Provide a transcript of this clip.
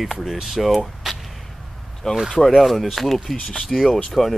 For this, so I'm going to try it out on this little piece of steel. I was cutting